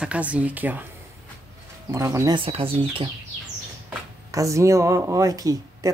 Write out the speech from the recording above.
Essa casinha aqui, ó. Morava nessa casinha aqui, ó. Casinha, ó, ó aqui. Até